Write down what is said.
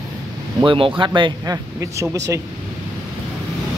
11 HP ha, Mitsubishi.